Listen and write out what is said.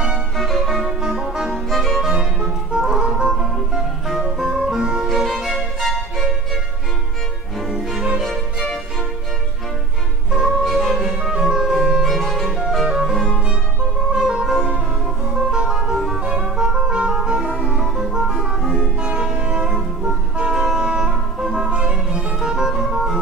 (no speech)